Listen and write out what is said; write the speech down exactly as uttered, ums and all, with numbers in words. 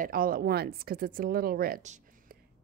All at once 'cause it's a little rich.